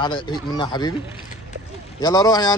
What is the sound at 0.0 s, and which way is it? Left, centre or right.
Speech, centre.